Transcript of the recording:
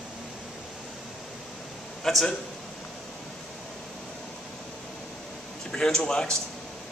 That's it. Keep your hands relaxed.